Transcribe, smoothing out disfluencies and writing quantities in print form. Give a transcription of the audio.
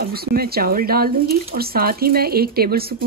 अब उसमें चावल डाल दूंगी और साथ ही मैं 1 टेबल स्पून।